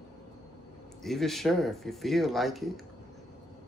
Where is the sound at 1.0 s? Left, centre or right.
Centre.